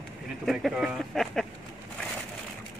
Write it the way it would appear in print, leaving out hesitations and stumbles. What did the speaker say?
You need to make.